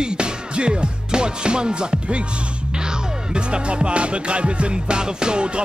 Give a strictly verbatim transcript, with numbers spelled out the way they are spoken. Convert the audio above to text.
Yeah, Torchmann sagt Peace. Mister Popper, begreife, sind wahre Flow.